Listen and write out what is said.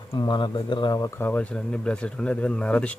మన దగ్గర కావాల్సిన అన్ని బ్రాస్లెట్ ఉన్నాయి. అదే నరదిష్టి.